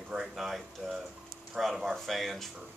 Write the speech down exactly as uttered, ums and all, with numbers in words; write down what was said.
Great night. Uh, proud of our fans for